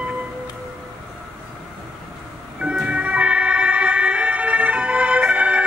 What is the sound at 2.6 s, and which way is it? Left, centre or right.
Emergency vehicle, centre.